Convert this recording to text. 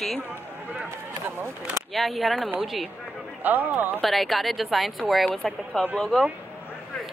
Emoji? Yeah, he had an emoji. Oh. But I got it designed to where it was like the club logo.